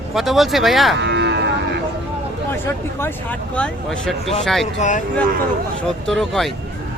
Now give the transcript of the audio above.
কত বলছে ভাইয়া? 65 কয়, 60 কয়। 65, 60, 70 কয়।